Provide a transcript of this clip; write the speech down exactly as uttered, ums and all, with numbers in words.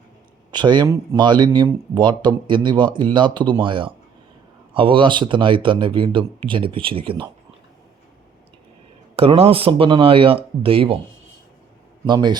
ക്ഷയം, മാലിന്യം, വാട്ടം എന്നിവ ഇല്ലാത്തതുമായ അവകാശത്തിനായി തന്നെ വീണ്ടും ജനിപ്പിച്ചിരിക്കുന്നു. കരുണാസമ്പന്നനായ ദൈവം നമ്മെ.